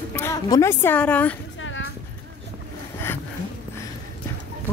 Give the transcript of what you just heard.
Bună seara!